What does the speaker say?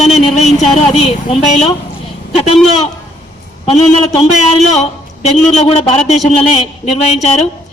నిర్వహించారు, అది ముంబైలో. గతంలో 1996లో బెంగళూరులో కూడా భారతదేశంలోనే నిర్వహించారు.